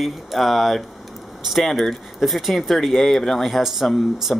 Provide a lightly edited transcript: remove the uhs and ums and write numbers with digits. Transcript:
standard. The 1530A evidently has some